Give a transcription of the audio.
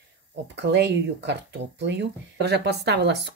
Обклеюю картоплею. Я вже поставила.